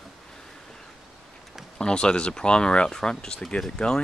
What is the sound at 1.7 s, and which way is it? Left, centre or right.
Speech, left.